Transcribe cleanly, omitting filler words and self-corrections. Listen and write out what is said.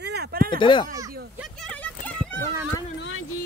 Parala. Ay, Dios. Yo quiero, yo quiero. Con la mano, no, allí.